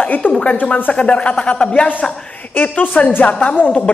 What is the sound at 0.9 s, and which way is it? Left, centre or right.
Speech, left.